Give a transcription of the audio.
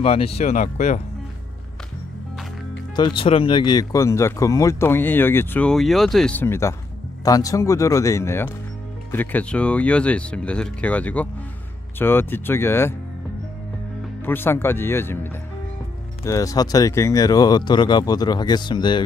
많이 씌워놨고요. 들처럼 여기 있고 이제 건물동이 여기 쭉 이어져 있습니다. 단층 구조로 되어 있네요. 이렇게 쭉 이어져 있습니다. 이렇게 해가지고 저 뒤쪽에 불산까지 이어집니다. 예, 사찰의 경내로 돌아가 보도록 하겠습니다.